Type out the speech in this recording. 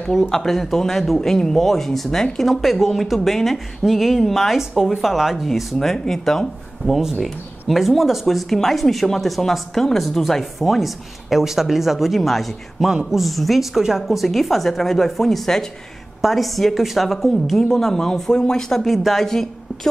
Apple apresentou, né, do Animojis, né, que não pegou muito bem, né? Ninguém mais ouve falar disso, né? Então, vamos ver. Mas uma das coisas que mais me chama a atenção nas câmeras dos iPhones é o estabilizador de imagem. Mano, os vídeos que eu já consegui fazer através do iPhone 7, parecia que eu estava com um gimbal na mão. Foi uma estabilidade que